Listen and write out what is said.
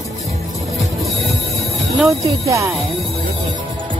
No two times.